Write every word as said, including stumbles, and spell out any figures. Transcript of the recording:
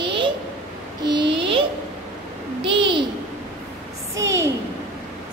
E D, seed.